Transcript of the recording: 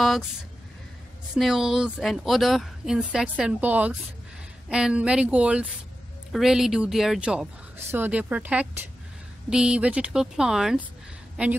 Bugs, snails and other insects and bugs and marigolds really do their job. So they protect the vegetable plants, and you